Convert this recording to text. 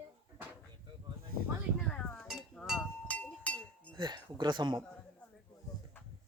Ugrasthambham.